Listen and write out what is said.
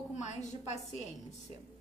Mais de paciência.